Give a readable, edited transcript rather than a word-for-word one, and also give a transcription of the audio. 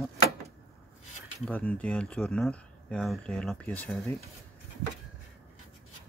من بعد نديها ل tourneur يعاود لي la pièce هذه.